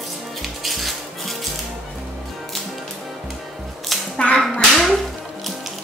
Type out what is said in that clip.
Round one.